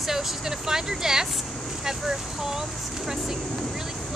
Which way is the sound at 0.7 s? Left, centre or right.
Centre.